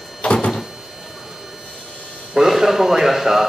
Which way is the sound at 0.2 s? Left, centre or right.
Left.